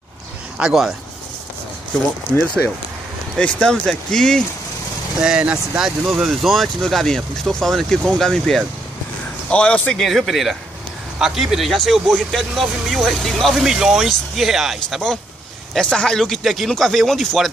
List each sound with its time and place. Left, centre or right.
0.6 s speech: centre
3.3 s speech: centre
5.2 s speech: centre
6.2 s speech: centre
9.5 s speech: centre
9.9 s speech: centre
15.7 s speech: centre